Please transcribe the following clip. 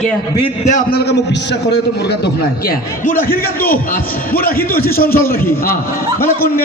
বিদ্যা আপোনালোকে মোক বিশ্বাস কৰে, এইটো মোৰ গাত দোষ নাই। কিয়া? মোৰ ৰাশিৰ গাত দোষ। আচ্ছা। মোৰ ৰাশিটো হৈছে চঞ্চল ৰাশি। মানে কন্যা।